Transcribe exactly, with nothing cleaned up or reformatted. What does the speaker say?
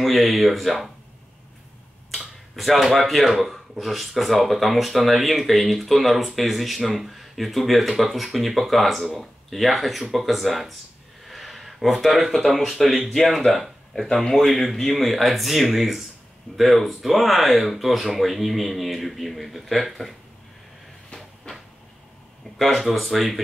Я ее взял? Взял, во-первых, уже сказал, потому что новинка, и никто на русскоязычном ютубе эту катушку не показывал. Я хочу показать. Во-вторых, потому что легенда — это мой любимый, один из Deus два, тоже мой не менее любимый детектор. У каждого свои